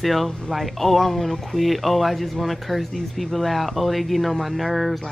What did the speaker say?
Like, oh, I want to quit. Oh, I just want to curse these people out. Oh, they getting on my nerves.